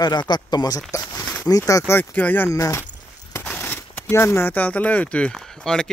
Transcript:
Käydään katsomassa, että mitä kaikkea jännää täältä löytyy. Ainakin.